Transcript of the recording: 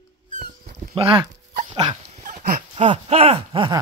Ah! Ah! Ah! Ah! Ah!